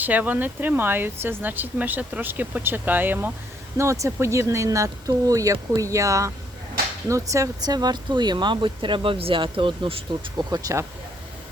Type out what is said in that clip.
Ще вони тримаються, значить, ми ще трошки почекаємо. Ну, це подібний на ту, яку я. Ну, це вартує, мабуть, треба взяти одну штучку хоча б.